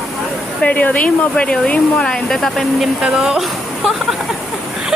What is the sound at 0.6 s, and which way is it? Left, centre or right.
Speech, left.